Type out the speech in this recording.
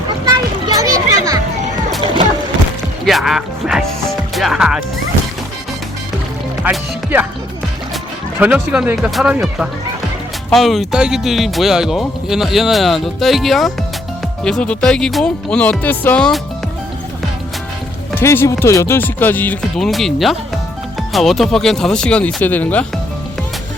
아빠 여기 있어봐. 야, 아이씨, 야, 씨. 아이, 새끼야. 저녁 시간 되니까 사람이 없다. 아유, 이 딸기들이 뭐야, 이거? 예나야, 너 딸기야? 예서도 딸기고? 오늘 어땠어? 3시부터 8시까지 이렇게 노는 게 있냐? 아, 워터파크엔 5시간 있어야 되는 거야?